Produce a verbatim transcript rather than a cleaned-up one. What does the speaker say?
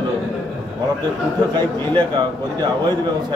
मला वाटतं कुठं काही गेल्या का, कोणते अवैध व्यवसाय.